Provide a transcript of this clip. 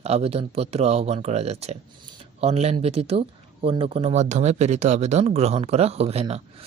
আবেদনপত্র আহ্বান করা যাচ্ছে। অনলাইন ব্যতীত অন্য কোনো মাধ্যমে প্রেরিত আবেদন গ্রহণ করা হবে না।